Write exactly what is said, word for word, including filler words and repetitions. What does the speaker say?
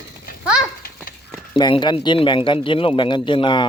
แบ่งกันกินแบ่งกันกินลูกแบ่งกันกินอ่า